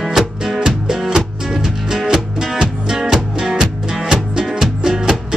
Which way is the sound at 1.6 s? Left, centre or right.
Centre.